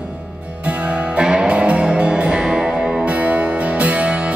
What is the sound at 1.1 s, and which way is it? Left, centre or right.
Music, centre.